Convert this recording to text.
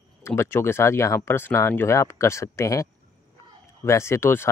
बच्चों के साथ यहाँ पर स्नान जो है आप कर सकते हैं। वैसे तो।